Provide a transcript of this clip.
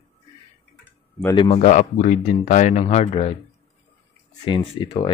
Bali mag-upgrade din tayo ng hard drive since ito ay